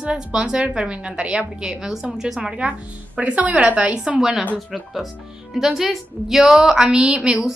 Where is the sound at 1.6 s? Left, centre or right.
Centre.